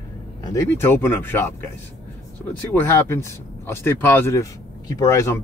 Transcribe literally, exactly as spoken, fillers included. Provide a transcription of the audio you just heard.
And they need to open up shop, guys. So let's see what happens. I'll stay positive. Keep our eyes on.